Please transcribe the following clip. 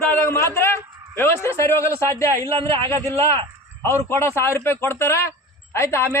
ಆದಾಗ ಮಾತ್ರ ವ್ಯವಸ್ಥೆ ಸರಿ ಹೋಗಲು ಸಾಧ್ಯ, ಇಲ್ಲಾಂದ್ರೆ ಆಗೋದಿಲ್ಲ. ಅವ್ರು ಕೊಡೋ 1000 ರೂಪಾಯಿ ಕೊಡ್ತಾರ, ಆಯ್ತು. ಆಮೇಲೆ.